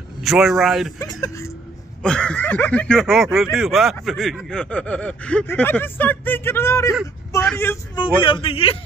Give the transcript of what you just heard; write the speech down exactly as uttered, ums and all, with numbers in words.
Joyride. You're already laughing. I just start thinking about it. Funniest movie What? Of the year.